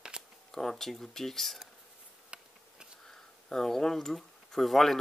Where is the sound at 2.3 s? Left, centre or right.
Right.